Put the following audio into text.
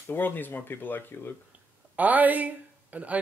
The world needs more people like you, Luke. I